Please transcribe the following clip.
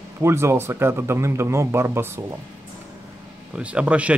Пользовался когда-то давным-давно барбасолом. То есть обращать.